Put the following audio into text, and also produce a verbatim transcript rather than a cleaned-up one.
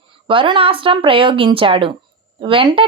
వరుణాస్త్రం ప్రయోగించాడు. వెంటనే.